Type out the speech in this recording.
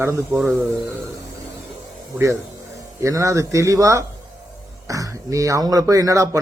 கடந்து போகிற முடியாது. என்னன்னா அது தெளிவாக நீ அவங்கள போய் என்னடா.